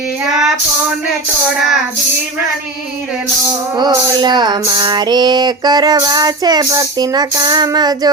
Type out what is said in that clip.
આપો ને થોડા દીવની રે લોલ. ઓલ મારે કરવા છે ભક્તિના કામ જો.